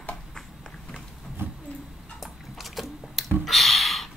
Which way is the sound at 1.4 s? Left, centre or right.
Right.